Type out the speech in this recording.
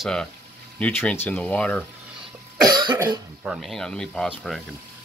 Nutrients in the water. Pardon me, hang on, let me pause for a second.